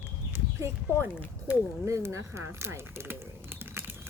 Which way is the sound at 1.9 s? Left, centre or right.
Right.